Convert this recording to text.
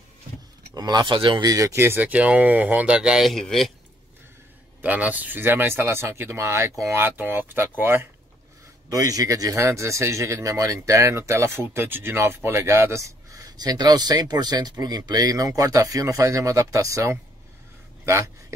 Vamos lá fazer um vídeo aqui. Esse aqui é um Honda HRV. Então nós fizemos a instalação aqui de uma Icon Atom Octa-Core. 2 GB de RAM, 16 GB de memória interna, tela full touch de 9 polegadas. Central 100% plug and play, não corta fio, não faz nenhuma adaptação, tá?